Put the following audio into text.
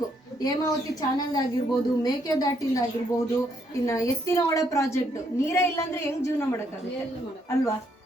Hemavathi channel ಆಗಿರ್ಬೋದು, ಮೇಕೆದಾಟಿಂದ ಆಗಿರ್ಬೋದು, ಇನ್ನ ಎತ್ತಿನಹೊಳೆ ಪ್ರಾಜೆಕ್ಟ್, ನೀರೇ ಇಲ್ಲ ಅಂದ್ರೆ ಹೆಂಗ್ ಜೀವನ ಮಾಡೋಕ್ಕಾಗುತ್ತೆ ಅಲ್ವಾ?